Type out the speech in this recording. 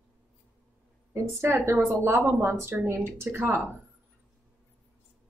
Instead, there was a lava monster named Te Kā.